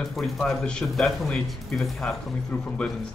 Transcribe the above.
45, this should definitely be the cap coming through from Blazon.